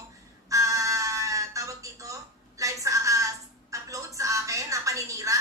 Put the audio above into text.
Tawag dito, live sa upload sa akin na paninira.